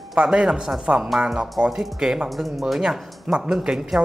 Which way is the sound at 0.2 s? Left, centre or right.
Right.